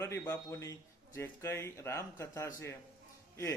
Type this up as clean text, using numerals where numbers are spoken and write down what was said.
મોરારી બાપુની જે કઈ રામકથા છે એ.